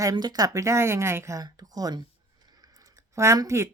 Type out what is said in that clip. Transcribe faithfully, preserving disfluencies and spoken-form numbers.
มันจะกลับไปได้ยังไงคะทุกคน ความผิด